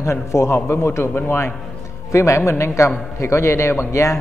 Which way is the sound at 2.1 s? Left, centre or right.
Left.